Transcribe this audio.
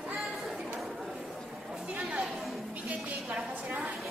走らない。見てていいから走らないで。